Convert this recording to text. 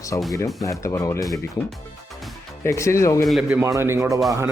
സൗകര്യം നേരത്തെ പറഞ്ഞ പോലെ ലഭിക്കും. എക്സ്ചേഞ്ച് സൗകര്യം ലഭ്യമാണ്. നിങ്ങളുടെ വാഹനം.